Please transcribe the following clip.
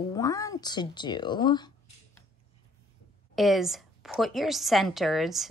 Want to do is put your centers.